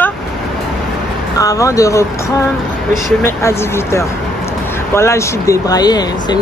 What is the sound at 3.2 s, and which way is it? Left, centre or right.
Speech, centre.